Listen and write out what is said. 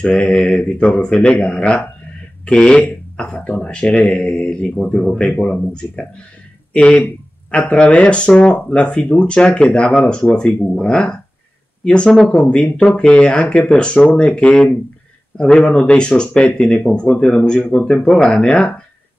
Cioè Vittorio Fellegara, che ha fatto nascere gli incontri europei con la musica. E attraverso la fiducia che dava la sua figura, io sono convinto che anche persone che avevano dei sospetti nei confronti della musica contemporanea